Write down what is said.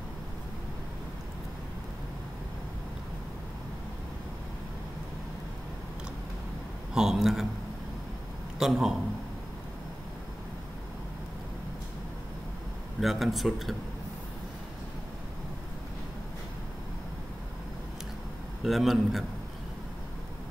หอมนะครับ ต้นหอม dragon fruit ครับ เลมอนครับ